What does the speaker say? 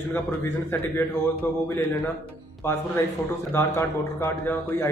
का provision certificate हो तो वो भी ले लेना। Passport size photo, Aadhaar card, voter card या कोई।